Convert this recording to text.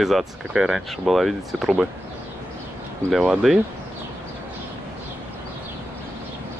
Канализация какая раньше была, видите, трубы для воды.